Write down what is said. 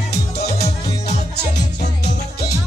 तोरा के नाच रे।